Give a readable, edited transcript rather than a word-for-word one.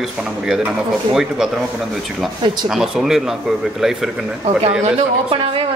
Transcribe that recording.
Use பண்ண முடியாது. நம்ம போயிட்டு பத்திரமா கொண்டு வந்து வச்சுக்கலாம். நம்ம சொல்லிடலாம் லைஃப் இருக்குன்னு. பட் ஓப்பனாகவே.